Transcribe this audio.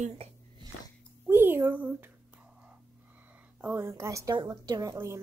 Weird. Oh, and guys, don't look directly in.